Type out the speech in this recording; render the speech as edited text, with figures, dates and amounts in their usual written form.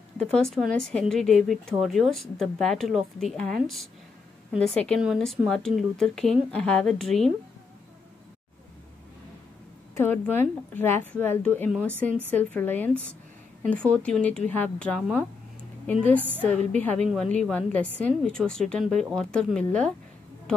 The first one is Henry David Thoreau's The Battle of the Ants. And the second one is Martin Luther King, I Have a Dream. Third one, Ralph Waldo Emerson's Self-Reliance. In the fourth unit, we have drama. In this, we'll be having only one lesson, which was written by Arthur Miller,